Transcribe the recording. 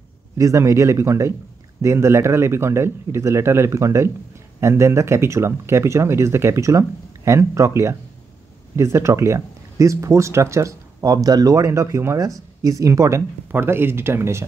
It is the medial epicondyle, then the lateral epicondyle, it is the lateral epicondyle, and then the capitulum, it is the capitulum, and trochlea, it is the trochlea. These four structures of the lower end of humerus is important for the age determination.